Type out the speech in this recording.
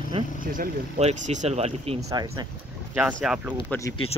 Sisal भी और एक सीसल वाली, 3 साइड्स हैं जहाँ से आप लोग ऊपर GPHO।